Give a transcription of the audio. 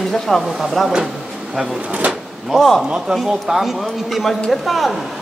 Você acha que ela vai voltar brava? Vai voltar. Nossa, a moto vai voltar, mano. E tem mais um detalhe.